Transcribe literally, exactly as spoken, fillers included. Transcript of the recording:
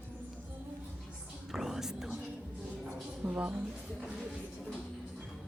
Просто вау.